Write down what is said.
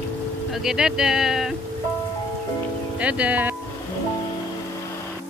Oke, dadah. Dadah.